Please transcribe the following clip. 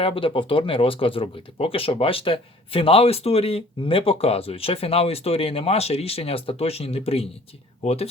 Треба буде повторний розклад зробити. Поки що, бачите, фінал історії не показують. Ще фіналу історії нема, ще рішення остаточні не прийняті. От і